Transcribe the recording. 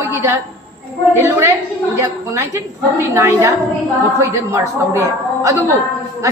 ꯃꯣꯏꯒꯤꯗ ꯇꯤꯜꯂꯨꯔꯦ꯫ ꯏꯟꯗꯤꯌꯥ 1949ꯗ ꯃꯈꯣꯏꯗ ꯃꯔꯖ ꯇꯧꯔꯦ꯫ ꯑꯗꯨꯕꯨ।